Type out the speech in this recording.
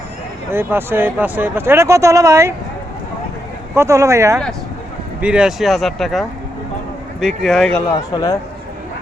এই পাশে, এই পাশে, এই পাশে। এটা কত হলো ভাই? কত হলো ভাইয়া? 82,000 টাকা বিক্রি হয়ে গেল আসলে।